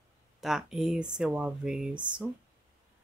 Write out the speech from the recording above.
Tá? Esse é o avesso.